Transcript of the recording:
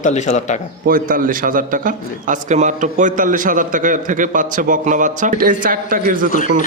45,000 টাকা। 45,000 টাকা। আজকে মাত্র 45,000 টাকা থেকে পাচ্ছে বকনা বাচ্চা। এই চারটা গির যদি কোনো